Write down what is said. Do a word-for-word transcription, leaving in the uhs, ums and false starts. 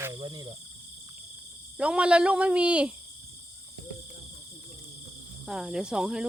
ไว้นี่แหละ ลงมาเลยลูกไม่มี อ่า เดี๋ยวส่องให้ลูก